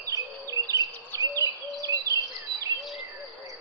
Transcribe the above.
(no speech)